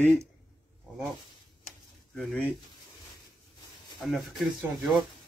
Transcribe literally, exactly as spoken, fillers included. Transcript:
Voilà، bleu nuit. عندنا في Christian Dior.